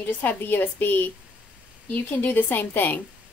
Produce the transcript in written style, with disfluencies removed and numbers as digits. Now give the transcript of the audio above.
You just have the USB. You can do the same thing.